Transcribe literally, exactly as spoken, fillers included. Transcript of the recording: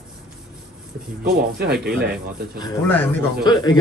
個黃色係幾靚，我覺得出。好靚呢個。所以你。